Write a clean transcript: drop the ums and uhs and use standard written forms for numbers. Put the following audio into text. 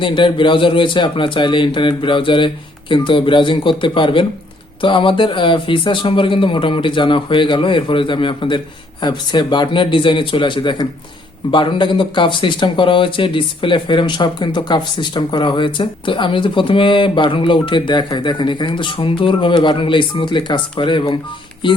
Internet browser রয়েছে, আপনারা চাইলে ইন্টারনেট ব্রাউজারে কিন্তু ব্রাউজিং করতে পারবেন। তো আমাদের ফিচার সম্পর্কে কিন্তু মোটামুটি জানা হয়ে গেল। এরপরে যদি আমি আপনাদের সে বাটনের ডিজাইনে চলে আসি, দেখেন বাটনটা কিন্তু কাপ সিস্টেম করা হয়েছে, ডিসপ্লে ফ্রেম সব কিন্তু কাপ সিস্টেম করা হয়েছে। তো আমি যদি প্রথমে বাটনগুলো উঠিয়ে দেখাই, দেখেন এখানে কিন্তু সুন্দরভাবে বাটনগুলো স্মুথলি কাজ করে এবং।